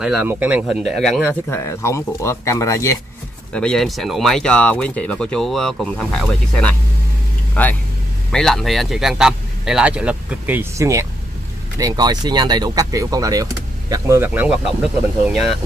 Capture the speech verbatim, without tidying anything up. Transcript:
Đây là một cái màn hình để gắn thiết hệ thống của camera dê. Rồi bây giờ em sẽ nổ máy cho quý anh chị và cô chú cùng tham khảo về chiếc xe này. Đây, máy lạnh thì anh chị cứ an tâm, đây lái trợ lực cực kỳ siêu nhẹ, đèn còi xi nhan đầy đủ các kiểu con đà điểu, gạt mưa gạt nắng hoạt động rất là bình thường nha.